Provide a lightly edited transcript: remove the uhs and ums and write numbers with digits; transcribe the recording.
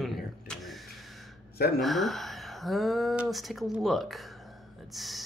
Is that number? Let's take a look. Let's